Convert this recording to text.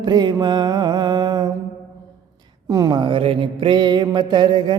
ప్రేమ, మారని ప్రేమ తరగ.